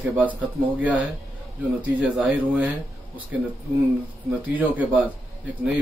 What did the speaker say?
के बाद ख़त्म हो गया है। जो नतीजे जाहिर हुए हैं उसके उन नतीजों के बाद एक नई।